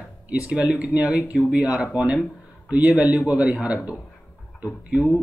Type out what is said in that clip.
इसकी वैल्यू कितनी आ गई, QBR upon M। तो ये वैल्यू को अगर यहाँ रख दो तो Q